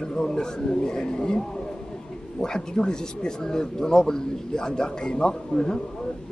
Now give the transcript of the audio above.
جمعوا الناس المهنيين وحددوا les espèces اللي nobles اللي عندها قيمة.